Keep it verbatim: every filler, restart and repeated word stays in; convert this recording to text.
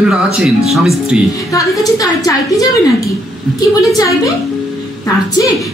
আছেন স্বামী স্ত্রী। তাদের কাছে তাই চাইতে যাবে নাকি? কি বলে চাইবে? তার চেয়ে।